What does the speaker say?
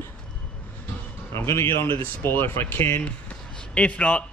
And I'm gonna get onto this spoiler if I can. If not,